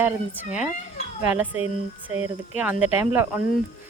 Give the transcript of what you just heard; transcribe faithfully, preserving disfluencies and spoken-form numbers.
இருந்துச்சுங்க வேலை செய் செய்கிறதுக்கு அந்த டைமில். ஒன்.